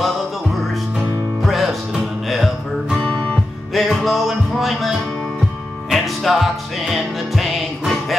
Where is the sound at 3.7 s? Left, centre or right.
Centre.